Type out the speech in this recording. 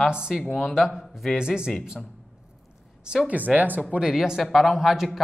À segunda vezes y. Se eu quisesse, eu poderia separar um radical.